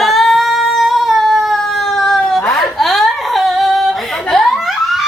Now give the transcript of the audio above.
Ha? Ikaw na lang.